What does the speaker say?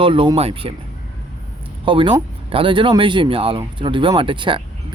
လုံးပိုင်ဖြစ်မယ်ဟုတ်ပြီနော်ဒါဆိုကျွန်တော်မိတ်ဆွေများအားလုံးကျွန်တော်ဒီဘက်မှာတစ်ချက်။